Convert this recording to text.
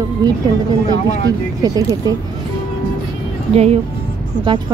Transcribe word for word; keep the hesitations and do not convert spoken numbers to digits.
ভিড় ঠেলতে ঠেলতে, বৃষ্টি খেতে খেতে। যাই হোক, গাছপালা।